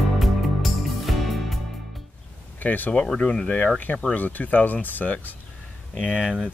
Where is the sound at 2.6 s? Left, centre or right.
Left.